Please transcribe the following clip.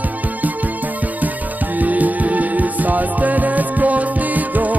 Quizás ten escondido.